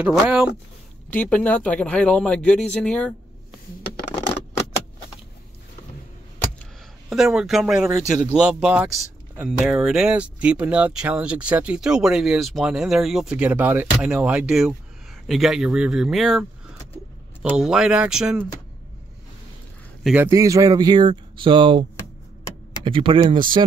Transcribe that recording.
It around deep enough I can hide all my goodies in here. And then we're gonna come right over here to the glove box, and there it is, deep enough, challenge accepted. Throw whatever you guys want in there, you'll forget about it. I know I do. You got your rear view mirror, little light action. You got these right over here, so if you put it in the center,